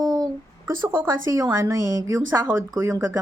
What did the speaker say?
Gusto ko kasi yung ano eh, yung sahod ko, yung gagamitin.